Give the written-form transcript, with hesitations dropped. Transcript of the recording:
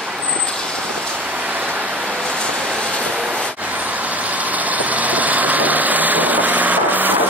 (no speech)